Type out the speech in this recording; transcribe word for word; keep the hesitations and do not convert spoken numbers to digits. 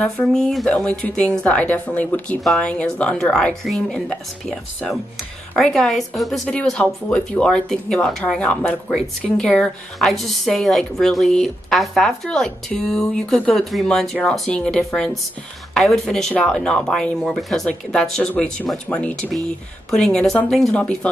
For me, the only two things that I definitely would keep buying is the under eye cream and the S P F. So, alright guys, I hope this video was helpful if you are thinking about trying out medical grade skincare. I just say, like, really, if after like two, you could go three months, you're not seeing a difference, I would finish it out and not buy anymore, because like that's just way too much money to be putting into something to not be feeling.